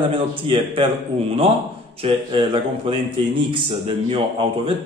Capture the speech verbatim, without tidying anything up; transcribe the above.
meno t è per uno, cioè eh, la componente in x del mio autovettore.